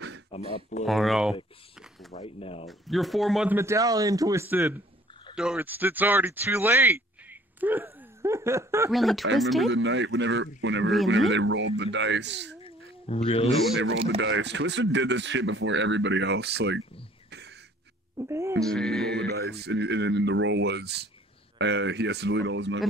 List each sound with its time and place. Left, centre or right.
0.3 s a sound: left
0.8 s speech: centre
1.8 s a sound: centre
2.1 s speech: left
2.7 s a man's voice: centre
8.9 s speech: centre
9.7 s speech: right
12.6 s duck: left
14.0 s speech: right
17.3 s a sound: right
18.1 s speech: centre
18.6 s speech: centre
19.1 s speech: right